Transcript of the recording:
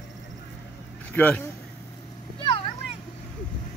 Good. Yeah, I went.